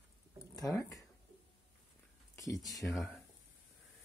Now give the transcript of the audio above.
Tak? Kicia.